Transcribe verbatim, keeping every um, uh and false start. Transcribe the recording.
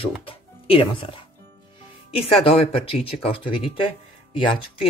Žute. Idemo sada. I sad ove parčiće, kao što vidite, ja ću